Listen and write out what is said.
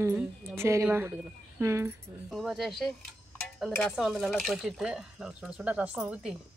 சரிம்மா. போட்டுக்கிறோம். இங்கே ஜெயஸ்ரீ, அந்த ரசம் வந்து நல்லா கொதிச்சுட்டு நம்ம சுட சுட ரசம் ஊற்றி.